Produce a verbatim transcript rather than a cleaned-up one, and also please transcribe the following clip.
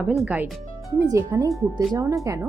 Guide. তুমি যেখানেই ঘুরতে যাও না কেন।